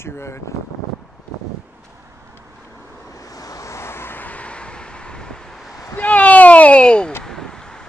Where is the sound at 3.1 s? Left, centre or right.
Left.